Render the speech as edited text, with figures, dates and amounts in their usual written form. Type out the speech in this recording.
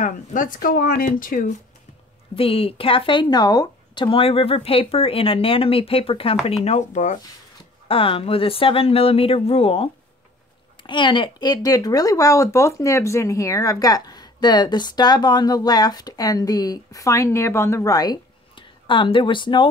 Let's go on into the Cafe Note, Tomoe River paper in a Nanami Paper Company notebook with a 7mm rule. And it did really well with both nibs in here. I've got the stub on the left and the fine nib on the right. There was no